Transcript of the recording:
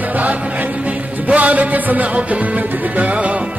جبوالك صنعوا كم من كذبة.